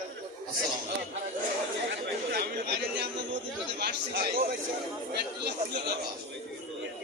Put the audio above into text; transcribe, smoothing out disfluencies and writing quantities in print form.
আসসালামু আলাইকুম।